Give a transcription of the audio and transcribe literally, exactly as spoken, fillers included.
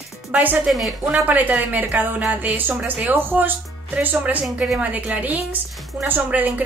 Vais a tener una paleta de Mercadona de sombras de ojos, tres sombras en crema de Clarins, una sombra en